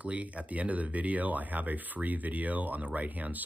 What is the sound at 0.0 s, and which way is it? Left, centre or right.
Speech, right.